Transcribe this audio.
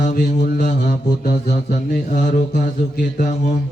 viharamā buddhasāsane arogā sukhitā hotha